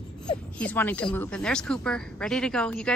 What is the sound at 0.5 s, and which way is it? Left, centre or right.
A woman's voice, centre.